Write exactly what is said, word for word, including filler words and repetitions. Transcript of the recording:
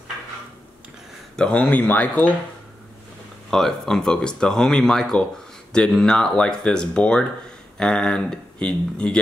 The homie Michael, oh, I'm focused. The homie Michael did not like this board, and he, he gave